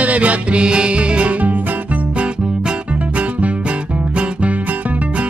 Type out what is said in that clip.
De Beatriz.